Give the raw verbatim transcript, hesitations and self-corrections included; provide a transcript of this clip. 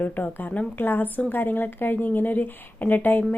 കേട്ടോ. കാരണം ക്ലാസ്സും കാര്യങ്ങളൊക്കെ കഴിഞ്ഞ് ഇങ്ങനെ ഒരു എന്റർടൈൻമെൻറ്റ്.